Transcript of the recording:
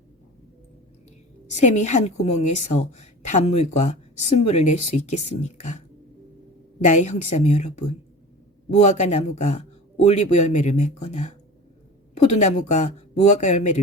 샘이 한 구멍에서 단물과 쓴물을 낼 수 있겠습니까? 나의 형제자매 여러분, 무화과 나무가 올리브 열매를 맺거나 포도나무가 무화과 열매를